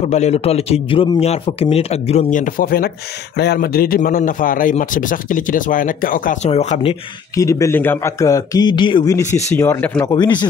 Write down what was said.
Footballé lu toll ci 79 minutes. Foofee nag Real Madrid mënoon na faa rey match bi sax ci li ci des, waaye nag occasion yoo xam ni kii di Bellingham ak kii di Vinicius Junior def na ko. Vinicius.